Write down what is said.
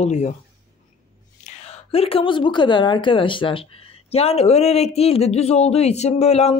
Oluyor. Hırkamız bu kadar arkadaşlar. Yani örerek değil de düz olduğu için böyle.